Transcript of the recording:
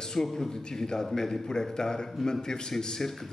A sua produtividade média por hectare manteve-se em cerca de